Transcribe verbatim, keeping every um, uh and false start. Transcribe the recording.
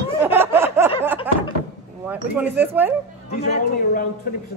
What, which one is this one? These are only around twenty percent.